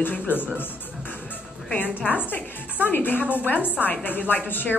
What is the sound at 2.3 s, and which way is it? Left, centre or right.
A woman's voice, left.